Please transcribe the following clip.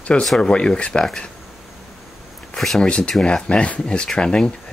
So it's sort of what you expect. For some reason, Two and a Half Men is trending.